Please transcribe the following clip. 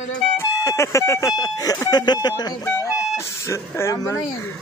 देखो।